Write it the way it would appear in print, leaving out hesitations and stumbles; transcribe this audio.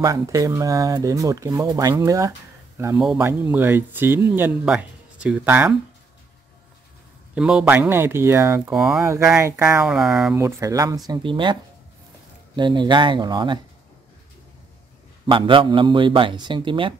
Bạn thêm đến một cái mẫu bánh nữa là mẫu bánh 19 x 7 -8. Cái mẫu bánh này thì có gai cao là 1,5 cm. Đây là gai của nó này. Bản rộng là 17 cm.